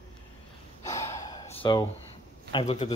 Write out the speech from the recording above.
So I've looked at this.